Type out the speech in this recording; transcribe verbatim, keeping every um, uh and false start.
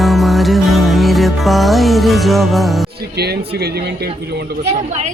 আমার মায়ের পায়ের জবা। কেএনসি রেজিমেন্টের পুজো মণ্ডপের সামনে।